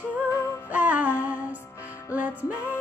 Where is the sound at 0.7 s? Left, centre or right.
Right.